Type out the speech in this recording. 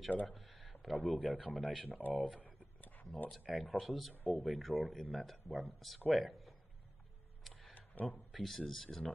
Each other, but I will get a combination of noughts and crosses all being drawn in that one square. Oh, pieces is not.